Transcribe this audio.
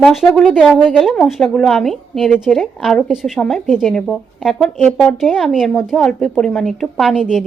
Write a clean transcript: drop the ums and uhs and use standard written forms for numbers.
মশলাগুলো দেওয়া হয়ে গেলে মশলাগুলো আমি নেড়ে চেড়ে আরও কিছু সময় ভেজে নেব। এখন এ পর্যায়ে আমি এর মধ্যে অল্প পরিমাণে একটু পানি দিয়ে।